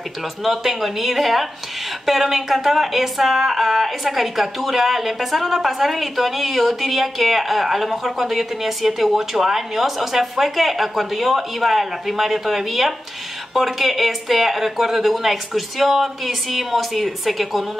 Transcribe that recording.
Capítulos, no tengo ni idea, pero me encantaba esa caricatura. Le empezaron a pasar en Lituania y yo diría que a lo mejor cuando yo tenía 7 u 8 años, o sea, fue que cuando yo iba a la primaria todavía, porque recuerdo de una excursión que hicimos y sé que con una